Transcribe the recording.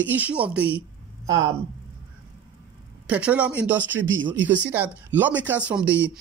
The issue of the petroleum industry bill, you can see that lawmakers from the